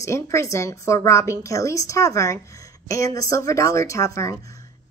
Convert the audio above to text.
In prison for robbing Kelly's Tavern and the Silver Dollar Tavern.